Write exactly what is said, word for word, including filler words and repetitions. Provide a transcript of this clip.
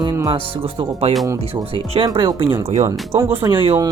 Mas gusto ko pa yung disusi. Syempre, opinion ko yon. Kung gusto nyo yung